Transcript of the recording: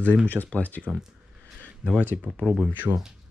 Займу сейчас пластиком. Давайте попробуем, что.